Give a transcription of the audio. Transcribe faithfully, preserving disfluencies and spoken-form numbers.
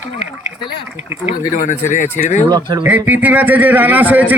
এই প্রীতি ম্যাচে যে রানার্স হয়েছিল।